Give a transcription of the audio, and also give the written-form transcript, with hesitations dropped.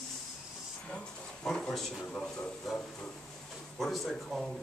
No? One question about that, what is that called?